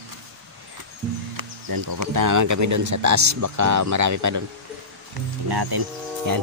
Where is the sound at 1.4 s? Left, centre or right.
Right.